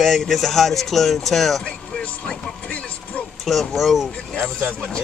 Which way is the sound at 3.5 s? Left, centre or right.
Centre.